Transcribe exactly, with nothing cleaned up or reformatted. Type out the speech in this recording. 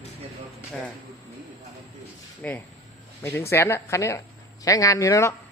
อ่า นี่ ไม่ถึงแสนนะคันนี้ใช้งานอยู่แล้วเนาะ